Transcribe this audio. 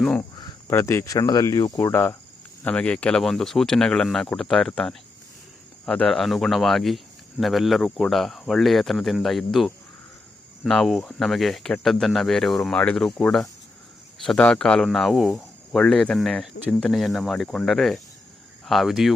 ಪ್ರತಿ ಕ್ಷಣದಲ್ಲಿಯೂ ಕೂಡ ನಮಗೆ ಕೆಲವೊಂದು ಸೂಚನೆಗಳನ್ನು ಕೊಡ್ತಾ ಇರ್ತಾನೆ. ಅದರ ಅನುಗುಣವಾಗಿ ನಾವೆಲ್ಲರೂ ಕೂಡ ಒಳ್ಳೆಯತನದಿಂದ ಇದ್ದು, ನಾವು ನಮಗೆ ಕೆಟ್ಟದ್ದನ್ನು ಬೇರೆಯವರು ಮಾಡಿದರೂ ಕೂಡ ಸದಾಕಾಲ ನಾವು ಒಳ್ಳೆಯದನ್ನೇ ಚಿಂತನೆಯನ್ನು ಮಾಡಿಕೊಂಡರೆ ಆ ವಿಧಿಯು.